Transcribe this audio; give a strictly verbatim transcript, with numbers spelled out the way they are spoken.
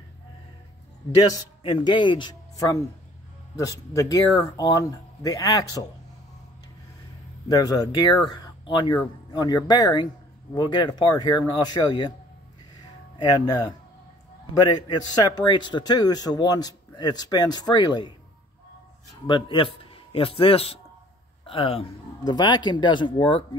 disengage from the, the gear on the axle. There's a gear on your on your bearing. We'll get it apart here and I'll show you. And uh, but it, it separates the two, so one it spins freely. But if if this uh, the vacuum doesn't work,